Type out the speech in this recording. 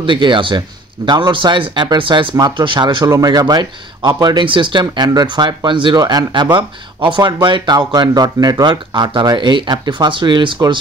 দিকেই আছে। Download size, অ্যাপের সাইজ মাত্র 16.5 megabyte. Operating system Android 5.0 and above, offered by taucoin.network। আর তারা এই অ্যাপটি ফার্স্ট রিলিজ করেছে।